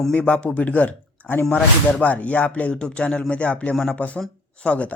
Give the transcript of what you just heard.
मी बापू बिडगर आणि मराठी दरबार या आपल्या यूट्यूब चॅनलमध्ये आपले मनापासून स्वागत.